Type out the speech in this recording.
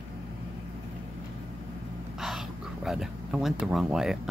Oh, crud. I went the wrong way.